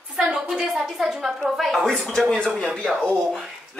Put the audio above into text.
Sasa ndio kuje saa 9 juu na provide. Hawezi kuja kwenye kuniambia oh.